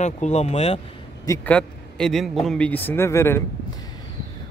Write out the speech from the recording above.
Kullanmaya dikkat edin. Bunun bilgisini de verelim.